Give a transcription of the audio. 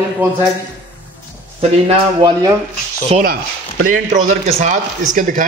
कौन सा है जी? Selina volume 16 plane trouser के साथ। इसके दिखाएं।